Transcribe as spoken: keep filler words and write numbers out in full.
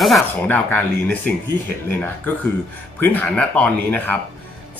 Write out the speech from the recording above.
ลักษณะของดาวกาลีในสิ่งที่เห็นเลยนะ ก็คือพื้นฐานณตอนนี้นะครับ